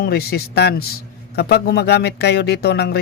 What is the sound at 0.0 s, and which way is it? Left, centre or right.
Speech, left.